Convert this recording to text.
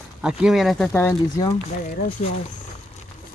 Aquí, mira, está esta bendición. Vaya, gracias.